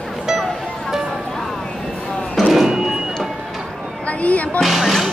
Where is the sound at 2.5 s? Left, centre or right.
Centre.